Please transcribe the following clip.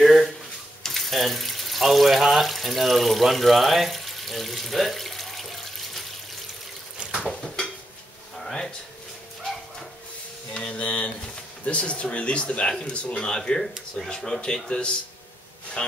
Here and all the way hot, and then it'll run dry in just a bit. All right. And then this is to release the vacuum, this little knob here. So just rotate this.